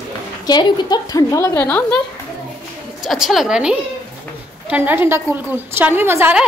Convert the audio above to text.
कह रही हूँ कितना ठंडा लग रहा है ना अंदर, अच्छा लग रहा है नहीं? ठंडा ठंडा कूल कूल। शानवी मजा आ रहा है?